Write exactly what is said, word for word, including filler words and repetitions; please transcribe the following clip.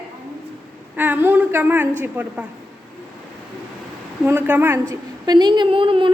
ஆ, மூணு கமா அஞ்சு போடுப்பா. மூணு கமா அஞ்சு. இப்போ நீங்கள் மூணு மூணு.